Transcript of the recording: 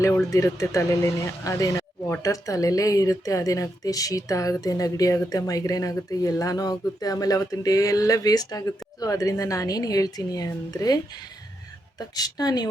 ಉಳಿದಿರುತ್ತೆ ತಲೆಲೇ. ಅದೇನ ವಾಟರ್ ತಲೆಯಲ್ಲೇ ಇರುತ್ತೆ, ಅದೇನಾಗುತ್ತೆ, ಶೀತ ಆಗುತ್ತೆ, ನೆಗಡಿ ಆಗುತ್ತೆ, ಮೈಗ್ರೇನ್ ಆಗುತ್ತೆ, ಎಲ್ಲನೂ ಆಗುತ್ತೆ. ಆಮೇಲೆ ಅವತ್ತಿನ ಡೇ ಎಲ್ಲ ವೇಸ್ಟ್ ಆಗುತ್ತೆ. ಸೊ ಅದರಿಂದ ನಾನೇನು ಹೇಳ್ತೀನಿ ಅಂದರೆ, ತಕ್ಷಣ ನೀವು.